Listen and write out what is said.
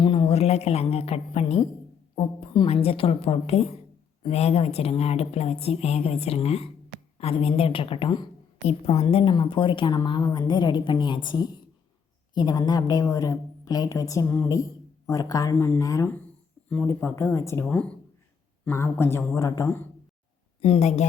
3 உருளைக்கிழங்கை கட் பண்ணி உப்பு மஞ்சத்தூள் போட்டு வேக வச்சிடுங்க. அடுப்பில் வச்சு வேக வச்சுருங்க. அது வெந்துகிட்ருக்கட்டும். இப்போ வந்து நம்ம பூரிக்கான மாவை வந்து ரெடி பண்ணியாச்சு. இதை வந்து அப்படியே ஒரு பிளேட் வச்சு மூடி ஒரு 1/4 மணி நேரம் மூடி போட்டு வச்சிடுவோம். மாவு கொஞ்சம் ஊறட்டும். இந்த.